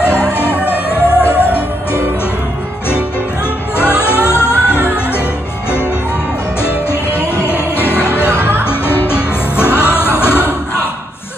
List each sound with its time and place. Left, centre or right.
0.0 s music: left
3.7 s music: left
6.6 s music: left